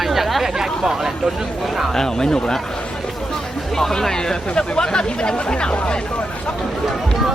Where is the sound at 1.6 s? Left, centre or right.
Centre.